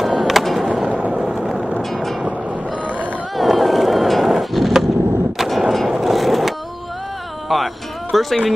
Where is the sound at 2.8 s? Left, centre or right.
Right.